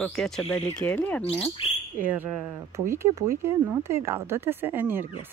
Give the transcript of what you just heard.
Kokie čia dalykėliai, ar ne? Ir puikiai, puikiai, nu tai gaudotės energijos.